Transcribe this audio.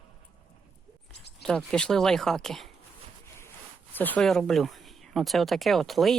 Так, пішли лайфхаки. Це що я роблю? Оце отаке от.